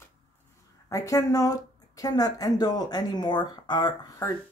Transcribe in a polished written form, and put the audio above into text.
I cannot handle any more heart.